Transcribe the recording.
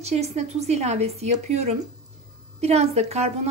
İçerisine tuz ilavesi yapıyorum. Biraz da karbonat.